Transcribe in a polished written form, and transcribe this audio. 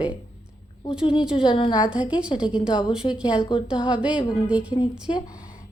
উঁচু নিচু যেন না থাকে সেটা কিন্তু অবশ্যই খেয়াল করতে হবে। এবং দেখে নিচ্ছে।